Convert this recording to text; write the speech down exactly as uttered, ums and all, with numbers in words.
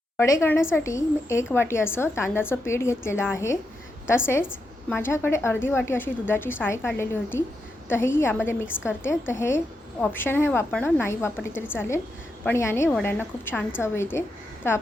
वडे करण्यासाठी मी एक वाटी असं तांदळाचं पीठ घेतलेलं आहे. तसेच माझ्याकडे अर्धी वाटी अशी दुधाची साय काढलेली होती, तर हेही यामध्ये मिक्स करते. तर हे ऑप्शन आहे वापरणं, नाही वापरली तरी चालेल, पण याने वड्यांना खूप छान चव येते. तर.